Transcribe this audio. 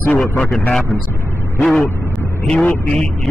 See what fucking happens. He will eat.